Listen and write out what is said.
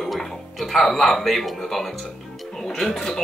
胃痛，就它的辣的 level 没有到那个程度。我觉得这个东。